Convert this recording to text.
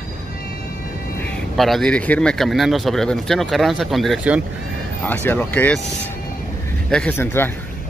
Para dirigirme caminando sobre Venustiano Carranza con dirección hacia lo que es Eje Central.